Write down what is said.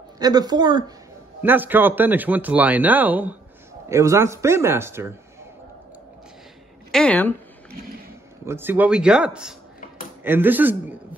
And before NASCAR Authentics went to Lionel, it was on Spin Master. And let's see what we got. And this is